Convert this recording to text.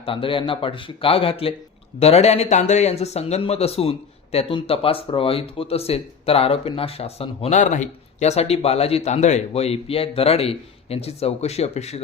तांदळे यांना पाठीशी का घातले? दराडे आणि तांदळे यांचं संगनमत असून त्यातून तपास प्रभावित होत असेल तर आरोपींना शासन होणार नाही. यासाठी बालाजी तांदळे व API Darade यांची चौकशी अपेक्षित.